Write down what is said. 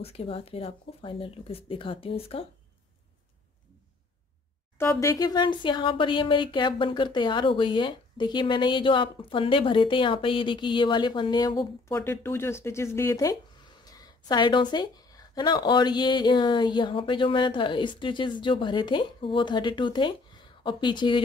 उसके बाद फिर आपको फाइनल लुक दिखाती हूँ इसका। तो आप देखिए फ्रेंड्स, यहाँ पर ये मेरी कैप बनकर तैयार हो गई है। देखिए मैंने ये जो आप फंदे भरे थे यहाँ पर, ये देखिए ये वाले फंदे हैं, वो 42 जो स्टिचेस लिए थे साइडों से, है ना। और ये यहाँ पे जो मैंने स्टिचेस जो भरे थे वो 32 थे और पीछे के।